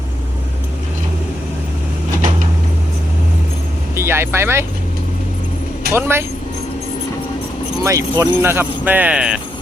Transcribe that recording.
พี่ใหญ่ไปไหม พ้นไหม ไม่พ้นนะครับแม่